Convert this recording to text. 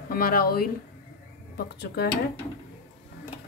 हमारा ऑयल पक चुका है।